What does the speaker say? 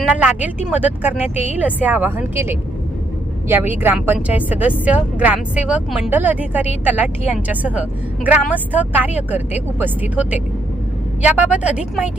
त्यांना लागेल ती मदत करण्यात येईल असे आवाहन केले. यावेळी ग्रामपंचायत सदस्य, ग्रामसेवक, मंडल अधिकारी, तलाठी यांच्यासह ग्रामस्थ, कार्यकर्ते उपस्थित होते. याबाबत अधिक माहिती.